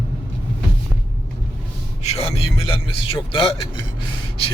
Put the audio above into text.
Şu an ivmelenmesi çok daha şey.